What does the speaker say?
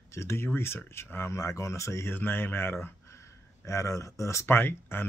Just do your research. I'm not going to say his name out of spite. I